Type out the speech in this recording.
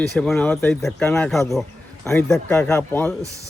છે, પણ હવે ત્યાં ધક્કા ના ખાધો, અહીં ધક્કા ખા.